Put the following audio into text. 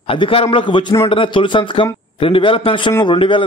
అధికారంలోకి వచ్చిన వెంటనే తొలి సంతకం 2000 పెన్షన్ను 2000.